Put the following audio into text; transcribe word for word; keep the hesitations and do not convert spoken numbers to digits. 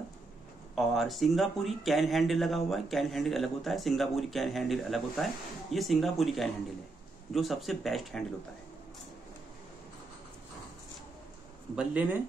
और सिंगापुरी can handle लगा हुआ है। Can handle अलग होता है, सिंगापुरी can handle अलग होता है। ये सिंगापुरी can handle है जो सबसे बेस्ट हैंडल होता है। बल्ले में।